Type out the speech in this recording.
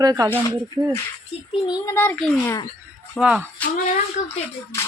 அது அங்கே இருக்கு. சித்தி, நீங்க தான் இருக்கீங்க. வா. உங்களை தான் கூப்பிட்டுட்டு இருக்கீங்க.